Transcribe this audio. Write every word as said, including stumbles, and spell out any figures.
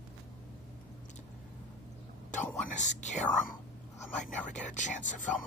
Don't want to scare them. I might never get a chance to film.